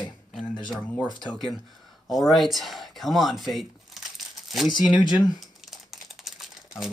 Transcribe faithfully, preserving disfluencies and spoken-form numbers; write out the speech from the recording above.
And then there's our morph token. All right, come on, Fate. Will we see Nugent? I would